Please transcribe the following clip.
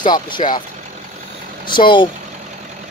Stop the shaft. So.